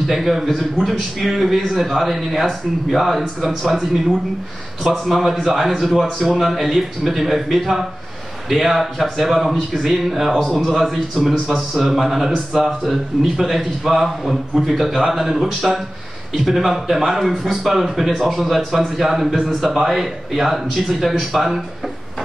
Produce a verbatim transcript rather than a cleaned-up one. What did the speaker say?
Ich denke, wir sind gut im Spiel gewesen, gerade in den ersten, ja, insgesamt zwanzig Minuten. Trotzdem haben wir diese eine Situation dann erlebt mit dem Elfmeter, der, ich habe es selber noch nicht gesehen, äh, aus unserer Sicht, zumindest was äh, mein Analyst sagt, äh, nicht berechtigt war. Und gut, wir geraten dann in den Rückstand. Ich bin immer der Meinung im Fußball, und ich bin jetzt auch schon seit zwanzig Jahren im Business dabei, ja, ein Schiedsrichtergespann.